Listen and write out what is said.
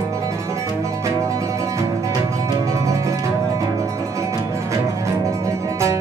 (no speech)